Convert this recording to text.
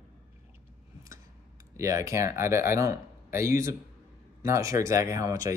Yeah, I can't, I don't, I use a, not sure exactly how much I